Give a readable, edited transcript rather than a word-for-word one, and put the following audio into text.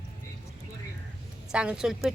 चांगली चूल.